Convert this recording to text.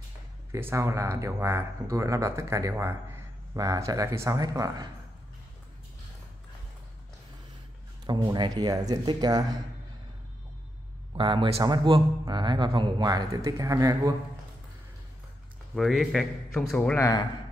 Phía sau là điều hòa, chúng tôi đã lắp đặt tất cả điều hòa và chạy ra phía sau hết các bạn ạ. Phòng ngủ này thì diện tích 16 mét vuông. Đấy, còn phòng ngủ ngoài thì diện tích 20 mét vuông. Với cái thông số là.